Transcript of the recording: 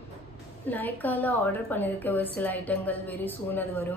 நைக்கால order பண்ணியிருக்க ஒரு சில ஐட்டங்கள் வெரி சூன் அது வரும்.